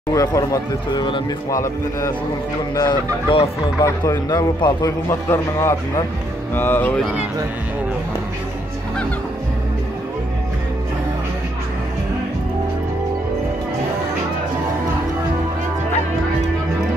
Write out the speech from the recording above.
We hormatly toýa gelen myhmanlar, biz ine şu günki günde dostumyz Bagt toýunda Wepaly toý hyzmatlarynyň adyndan.